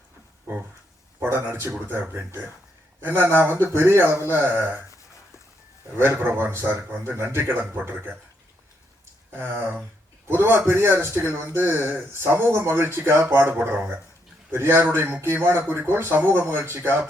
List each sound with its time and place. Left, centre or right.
1.2 s a man's voice: right
6.0 s a man's voice: right
10.2 s a man's voice: right